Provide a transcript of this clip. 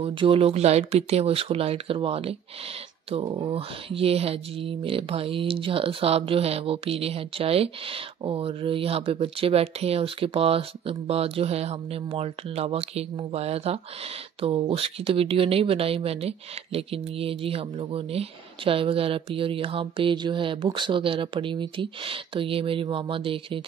जो लोग लाइट पीते हैं वो इसको लाइट करवा लें। तो ये है जी मेरे भाई साहब जो है वो पी रहे हैं चाय, और यहाँ पे बच्चे बैठे हैं। उसके पास बाद जो है हमने मॉल्टन लावा केक मंगवाया था, तो उसकी तो वीडियो नहीं बनाई मैंने, लेकिन ये जी हम लोगों ने चाय वगैरह पी। और यहाँ पे जो है बुक्स वगैरह पड़ी हुई थी, तो ये मेरी मामा देख रही थी।